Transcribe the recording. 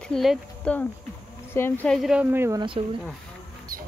ଥିଲେ ତ ସେମ୍ ସାଇଜ୍ର ମିଳିବ ନା ସବୁ?